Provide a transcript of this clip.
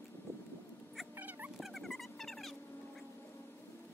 (no speech)